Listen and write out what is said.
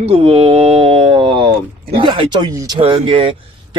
嘅喎，呢啲係最易唱嘅。